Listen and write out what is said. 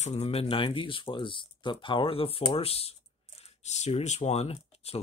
From the mid-90s was The Power of the Force, Series 1. It's a